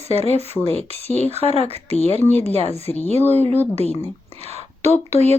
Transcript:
Рефлексії характерні для зрілої людини. Тобто,